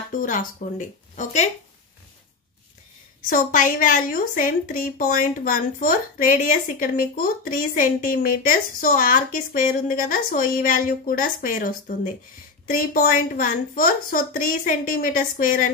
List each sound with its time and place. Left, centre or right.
0.1 s a woman's voice: left
3.2 s a woman's voice: left